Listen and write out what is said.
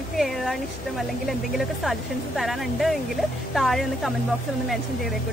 ഏതാണ് ഇഷ്ടം, അല്ലെങ്കിൽ എന്തെങ്കിലുമൊക്കെ സജഷൻസ് തരാനുണ്ട് എങ്കിൽ താഴെ ഒന്ന് കമന്റ് ബോക്സിൽ ഒന്ന് മെൻഷൻ ചെയ്തേക്കും.